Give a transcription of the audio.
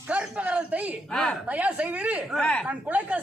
கற்பகரத்தை தயார் செய்வீரு. நான் குலைக்க.